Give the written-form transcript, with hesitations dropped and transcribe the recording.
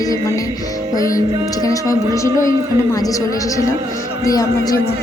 মানে ওই যেখানে সবাই বসেছিলো ওইখানে মাঝে চলে এসেছিলাম। দিয়ে আমার যে।